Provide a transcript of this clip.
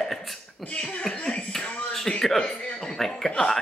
She goes, oh my God.